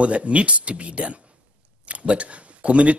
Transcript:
That needs to be done. But community.